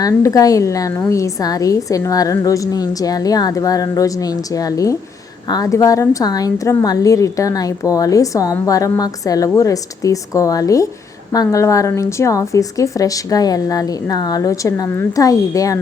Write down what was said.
ప్లాన్డ్గా వెళ్ళాను ఈసారి. శనివారం రోజున ఏం చేయాలి, ఆదివారం రోజున ఏం చేయాలి, ఆదివారం సాయంత్రం మళ్ళీ రిటర్న్ అయిపోవాలి, సోమవారం మాకు సెలవు, రెస్ట్ తీసుకోవాలి, మంగళవారం నుంచి ఆఫీస్కి ఫ్రెష్గా వెళ్ళాలి. నా ఆలోచన అంతా ఇదే.